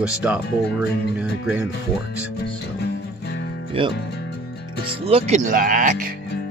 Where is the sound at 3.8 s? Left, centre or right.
Right.